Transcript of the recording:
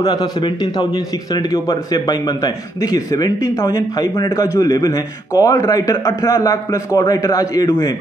रहा था 17,600 के ऊपर सेफ बाइंग बनता है। देखिए 17,500 का जो लेवल है, call writer 18 lakh plus call writer आज एड हुए हैं।